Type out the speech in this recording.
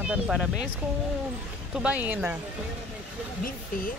Cantando parabéns com tubaína. Buffet.